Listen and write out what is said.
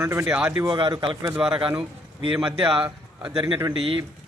ఉన్నటువంటి ఆర్డీఓ గారు కలెక్టర్ ద్వారా గాను వీరి మధ్య జరిగినటువంటి